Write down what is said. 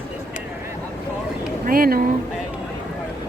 Ayan oh.